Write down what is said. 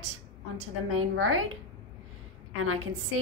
Onto the main road, and I can see